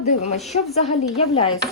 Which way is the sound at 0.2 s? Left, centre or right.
Centre.